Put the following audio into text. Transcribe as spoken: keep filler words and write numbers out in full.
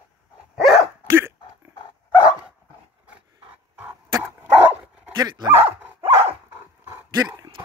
Get it. Get it, Lenny. Get it.